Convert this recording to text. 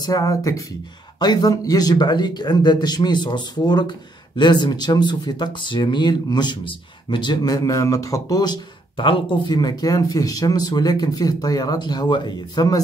ساعة تكفي. أيضا يجب عليك عند تشميس عصفورك لازم تشمسه في طقس جميل مشمس، ما تحطوش تعلقوا في مكان فيه الشمس ولكن فيه التيارات الهوائية. ثم.